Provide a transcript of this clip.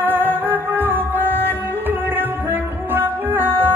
เฝ้าฝันรำพันห่วงหา